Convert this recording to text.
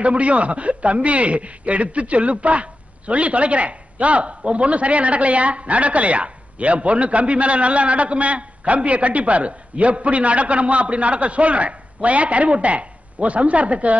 முடியும். தம்பி எடுத்து சொல்லுப்பா. சொல்லி தொலைக்கிறேன். யோ, உன் பொண்ணு சரியா நடக்கலையா? நடக்கலையா? என் பொண்ணு கம்பி மேல நல்லா நடக்குமே. கம்பியை கட்டிப்பாரு, எப்படி நடக்கணுமோ அப்படி நடக்க சொல்றேன். போயா கருவி விட்ட உன் சம்சாரத்துக்கு.